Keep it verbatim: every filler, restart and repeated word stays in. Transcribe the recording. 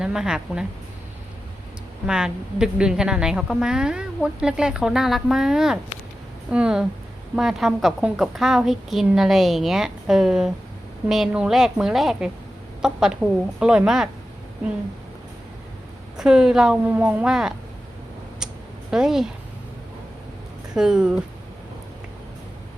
นั้นมาหากูนะ มาดึกดื่นขนาดไหนเขาก็มาแรกๆเขาน่ารักมาก เออ มาทำกับคงกับข้าวให้กินอะไรอย่างเงี้ย เออ เมนูแรกมื้อแรกเลยต้มปลาทู อร่อยมาก อืม คือเรามองว่า เอ้ย คือ